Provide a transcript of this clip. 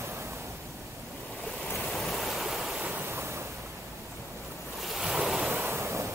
(no speech)